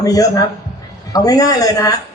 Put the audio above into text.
มีเยอะครับ เอาง่ายๆเลยนะฮะ